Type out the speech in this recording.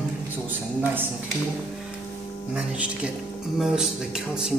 It's also nice and clean. Managed to get most of the calcium.